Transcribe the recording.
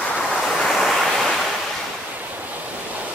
(no speech)